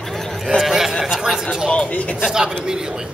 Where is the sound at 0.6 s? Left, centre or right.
Centre.